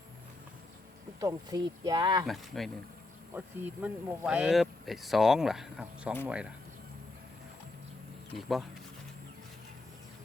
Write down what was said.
มันต้องฉีดยา นั่นหน่วยหนึ่ง บ่ฉีดมันบ่ไหว เออไอ้สองล่ะอ้าวสองหน่วยล่ะ อีกบ่